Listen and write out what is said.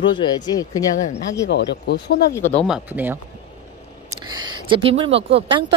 불어줘야지 그냥은 하기가 어렵고 손하기가 너무 아프네요. 자, 빗물 먹고 빵빵.